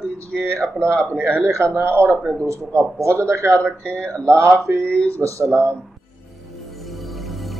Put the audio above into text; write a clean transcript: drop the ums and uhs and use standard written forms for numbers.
दीजिए। अपना, अपने अहले खाना और अपने दोस्तों का बहुत ज़्यादा ख्याल रखें। अल्लाह हाफिज़, वस्सलाम।